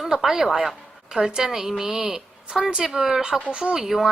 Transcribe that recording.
좀 더 빨리 와요. 결제는 이미 선지불하고 후 이용한.